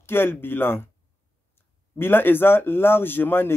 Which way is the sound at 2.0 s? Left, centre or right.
Left.